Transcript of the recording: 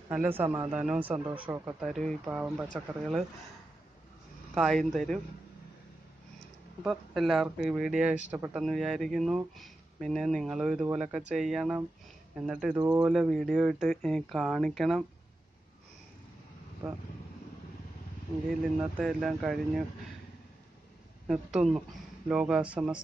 നല്ല സമാധാനവും സന്തോഷവും ഒക്കെ തരും. ഈ പാവം പച്ചക്കറികൾ കായും തരും. അപ്പം എല്ലാവർക്കും ഈ വീഡിയോ ഇഷ്ടപ്പെട്ടെന്ന് വിചാരിക്കുന്നു. പിന്നെ നിങ്ങളും ഇതുപോലൊക്കെ ചെയ്യണം. എന്നിട്ട് ഇതുപോലെ വീഡിയോ ഇട്ട് കാണിക്കണം. അപ്പം എങ്കിൽ ഇന്നത്തെ എല്ലാം കഴിഞ്ഞ് നിർത്തുന്നു. ലോകാസമസ്ത.